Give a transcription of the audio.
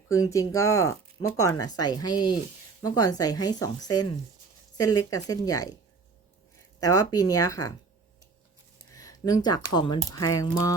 คือจริงๆก็เมื่อก่อนอะใส่ให้เมื่อก่อนใส่ให้สองเส้น เส้นเล็กกับเส้นใหญ่ แต่ว่าปีนี้ค่ะ เนื่องจากของมันแพงมา